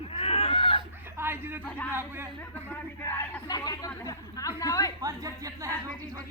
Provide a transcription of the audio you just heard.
આઈ જુદો થોડી નાખું. આવ ના હોય. પણ જે ચેટલા.